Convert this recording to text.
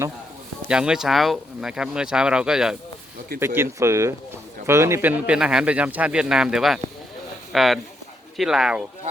เนาะอย่างเมื่อเช้านะครับ เมื่อเช้าเราก็จะ ไปกินเฝอเฝอนี่เป็นอาหารประจำชาติเวียดนาม แต่ว่า ที่ลาว